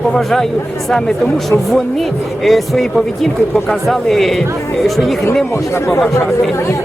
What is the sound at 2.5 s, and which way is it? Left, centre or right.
Speech, centre.